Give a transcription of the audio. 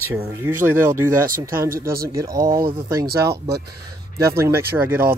Here. Usually they'll do that. Sometimes it doesn't get all of the things out, but definitely make sure I get all